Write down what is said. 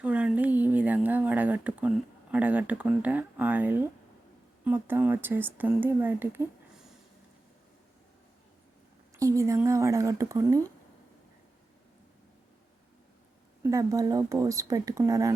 చూడండి, ఈ విధంగా వడగట్టుకుంటే ఆయిల్ మొత్తం వచ్చేస్తుంది బయటికి. ఈ విధంగా వడగట్టుకొని డబ్బాలో పోసి పెట్టుకున్నారు.